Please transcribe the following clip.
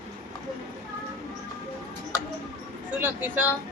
શું લખ્યું છે?